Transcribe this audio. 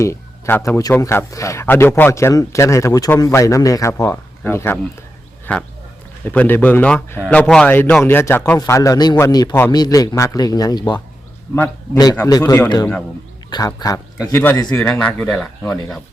ครับท่านผู้ชมครับ ครับ เอาเดี๋ยวพ่อเขียนให้ท่านผู้ชมไว้น้ำแน่ครับพ่ออันนี้ครับ ผม ครับให้เพิ่นได้เบิ่งเนาะ ครับ แล้วพ่อไอ้นอกเหนือจากความฝันแล้วในวันนี้พ่อมีเลขมักเลขหยังอีกบ่ มัก เลข ครับ เลข ชุดเดียว เพิ่มเติม นี่ครับผม ครับครับ ก็คิดว่าสิซื้อหนักๆอยู่ได้ล่ะงวดนี้ครับ